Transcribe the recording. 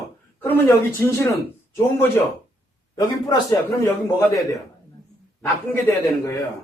그러면 여기 진실은 좋은 거죠? 여긴 플러스야. 그러면 여기 뭐가 돼야 돼요? 나쁜 게 돼야 되는 거예요.